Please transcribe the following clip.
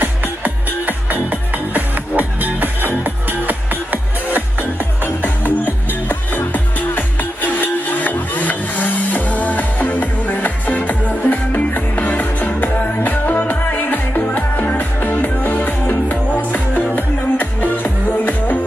(no speech)